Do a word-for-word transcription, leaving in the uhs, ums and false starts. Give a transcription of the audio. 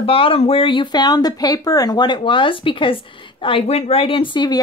Bottom where you found the paper and what it was, because I went right in C V.